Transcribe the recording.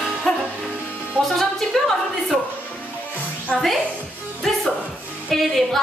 On change un petit peu, on rajoute des sauts. Un V, deux sauts. Et les bras.